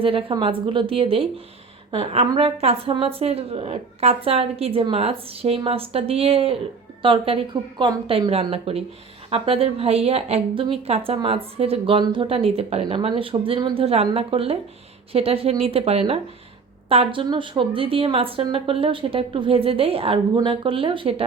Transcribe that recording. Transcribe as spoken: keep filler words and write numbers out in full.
রাখা মাছগুলো দিয়ে দেই। আমরা কাঁচা মাছের, কাঁচা আর কি যে মাছ, সেই মাছটা দিয়ে তরকারি খুব কম টাইম রান্না করি। আপনাদের ভাইয়া একদমই কাঁচা মাছের গন্ধটা নিতে পারে না, মানে সবজির মধ্যে রান্না করলে সেটা সে নিতে পারে না। তার জন্য সবজি দিয়ে মাছ রান্না করলেও সেটা একটু ভেজে দেই, আর ভুনা করলেও সেটা।